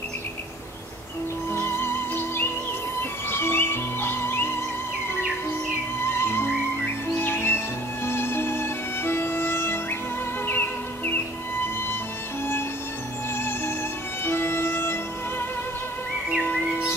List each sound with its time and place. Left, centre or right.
1.5 s music: left
5.9 s music: left
14.2 s music: left